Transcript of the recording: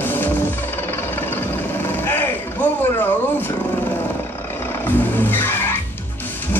Hey, move it or lose it.